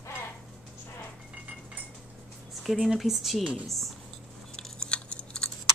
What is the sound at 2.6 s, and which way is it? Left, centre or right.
Speech, centre.